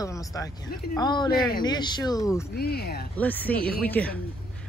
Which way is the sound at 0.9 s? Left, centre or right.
Centre.